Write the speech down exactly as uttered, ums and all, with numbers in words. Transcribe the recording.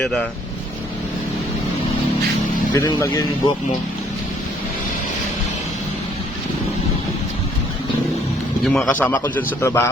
Pwede mo lagyan yung buhok mo. Yung mga kasama ko dyan sa trabaho.